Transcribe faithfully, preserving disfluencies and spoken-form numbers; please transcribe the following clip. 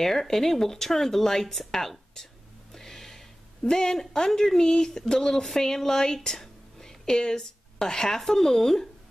And it will turn the lights out. Then underneath the little fan light is a half a moon.